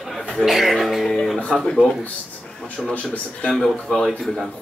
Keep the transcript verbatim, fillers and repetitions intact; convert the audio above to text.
ונחתנו באוגוסט, מה שאומר שבספטמבר כבר הייתי בגן.